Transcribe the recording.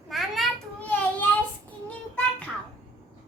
না না, তুমি এই আইসক্রিমটা খাও।